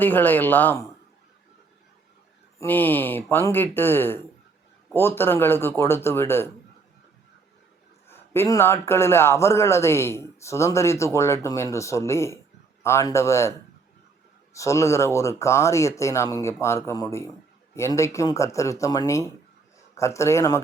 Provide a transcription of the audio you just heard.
எல்லாம் நீ பங்கிட்டு கோத்திரங்களுக்கு கொடுத்து விடு, பின் நாட்களில் அவர்கள் அதை சுதந்தரித்து கொள்ளட்டும் என்று சொல்லி ஆண்டவர் சொல்லுகிற ஒரு காரியத்தை நாம் இங்கே பார்க்க முடியும். என்றைக்கும் கர்த்தர் யுத்தம் பண்ணி கர்த்தரே நமக்கு.